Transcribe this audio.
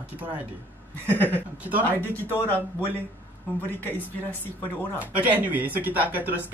Kita orang ada. Kita orang Idea kita orang boleh memberikan inspirasi kepada orang. Okay, anyway, so kita akan teruskan.